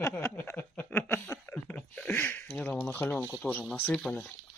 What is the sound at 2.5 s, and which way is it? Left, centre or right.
Speech, centre.